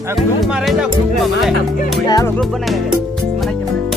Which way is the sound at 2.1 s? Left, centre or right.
Centre.